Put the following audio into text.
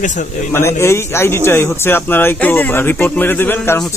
মানে এই আইডিটাই হচ্ছে আপনারা একটু রিপোর্ট মেরে দিবেন, কারণ হচ্ছে।